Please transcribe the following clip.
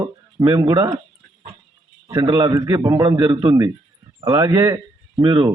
మేము కూడా సెంట్రల్ ఆఫీస్కి పంపడం జరుగుతుంది. అలాగే మీరు.